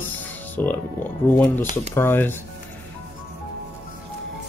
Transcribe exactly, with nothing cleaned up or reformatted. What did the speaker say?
So that we won't ruin the surprise.